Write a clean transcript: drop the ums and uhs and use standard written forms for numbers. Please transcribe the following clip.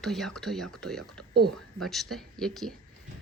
То як то, як то, як то. О, бачите, які?